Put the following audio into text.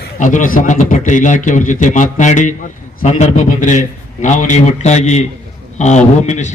ಅದನ್ನು ಸಂಬಂಧಪಟ್ಟ ಇಲಾಖೆಯವ್ರ ಜೊತೆ ಮಾತನಾಡಿ, ಸಂದರ್ಭ ಬಂದರೆ ನಾವು ನೀವು ಒಟ್ಟಾಗಿ ಹೋಮ್ ಮಿನಿಸ್ಟರ್.